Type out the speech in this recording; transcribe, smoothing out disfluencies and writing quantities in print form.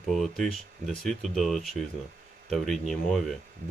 Полетиш до світу далечизну, та в рідній мові.